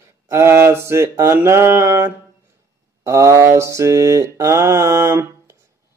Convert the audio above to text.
आ से अनार, आ से आम।